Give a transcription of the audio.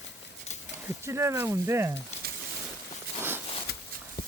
그 찔레나무인데.